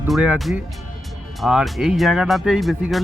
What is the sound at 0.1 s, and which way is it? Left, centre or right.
Speech, centre.